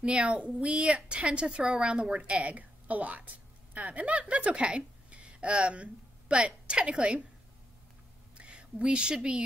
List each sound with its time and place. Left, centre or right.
0.0 s a woman's voice: right
8.4 s speech: right